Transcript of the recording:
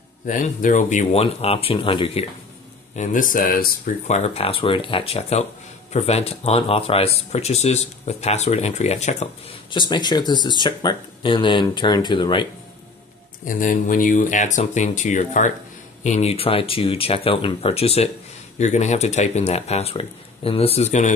Then there will be one option under here. And this says require password at checkout, prevent unauthorized purchases with password entry at checkout. Just make sure this is checkmarked and then turn to the right. And then when you add something to your cart and you try to check out and purchase it, you're going to have to type in that password. And this is going to